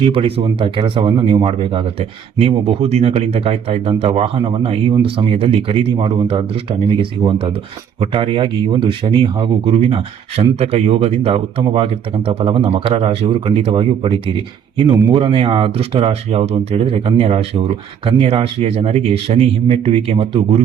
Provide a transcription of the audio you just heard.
ಪಡಿಸುವಂಥ ಕೆಲಸವನ್ನು ನೀವು ಮಾಡಬೇಕಾಗತ್ತೆ. ನೀವು ಬಹುದಿನಗಳಿಂದ ಕಾಯ್ತಾ ಇದ್ದಂಥ ವಾಹನವನ್ನು ಈ ಒಂದು ಸಮಯದಲ್ಲಿ ಖರೀದಿ ಮಾಡುವಂಥ ಅದೃಷ್ಟ ನಿಮಗೆ ಸಿಗುವಂಥದ್ದು. ಒಟ್ಟಾರೆಯಾಗಿ ಈ ಒಂದು ಶನಿ ಹಾಗೂ ಗುರುವಿನ ಶಂತಕ ಯೋಗದಿಂದ ಉತ್ತಮವಾಗಿರ್ತಕ್ಕಂಥ ಫಲವನ್ನು ಮಕರ ರಾಶಿಯವರು ಖಂಡಿತವಾಗಿಯೂ ಪಡಿತೀರಿ. ಇನ್ನು ಮೂರನೆಯ ಅದೃಷ್ಟ ರಾಶಿ ಯಾವುದು ಅಂತ ಹೇಳಿದರೆ ಕನ್ಯಾ ರಾಶಿಯವರು. ಕನ್ಯಾ ರಾಶಿಯ ಜನರಿಗೆ ಶನಿ ಹಿಮ್ಮೆಟ್ಟುವಿಕೆ ಮತ್ತು ಗುರು.